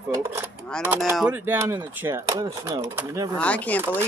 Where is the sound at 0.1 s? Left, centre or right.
Centre.